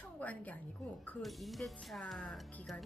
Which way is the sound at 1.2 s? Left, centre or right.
Centre.